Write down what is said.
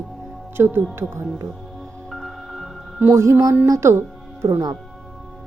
চতুর্থ খণ্ড। মহিমোন্নত প্রণব।